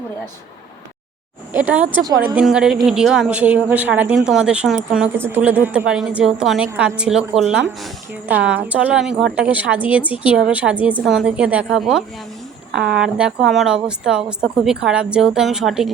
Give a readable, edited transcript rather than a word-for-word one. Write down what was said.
ঘুরে আসি। এটা হচ্ছে পরের দিনকারের ভিডিও। আমি সেইভাবে সারাদিন তোমাদের সঙ্গে কোনো কিছু তুলে ধরতে পারিনি, যেহেতু অনেক কাজ ছিল করলাম। তা চলো আমি ঘরটাকে সাজিয়েছি, কীভাবে সাজিয়েছি তোমাদেরকে দেখাবো। আর দেখো আমার অবস্থা খুবই খারাপ, যেহেতু আমি সঠিক।